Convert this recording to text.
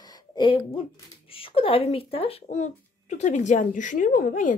Bu şu kadar bir miktar onu tutabileceğini düşünüyorum ama ben yine